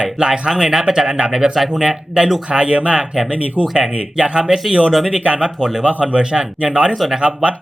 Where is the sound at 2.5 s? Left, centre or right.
Right.